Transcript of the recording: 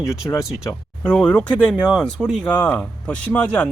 유추를 할 수 있죠. 그리고 이렇게 되면 소리가 더 심하지 않는.